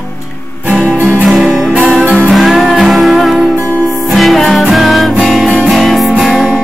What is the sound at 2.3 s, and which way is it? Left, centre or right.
Music, centre.